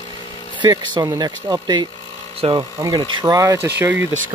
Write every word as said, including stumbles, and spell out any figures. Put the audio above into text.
fix on the next update. So I'm gonna try to show you the screen.